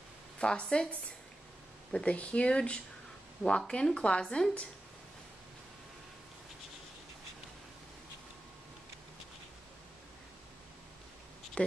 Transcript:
Faucets with a huge walk-in closet. The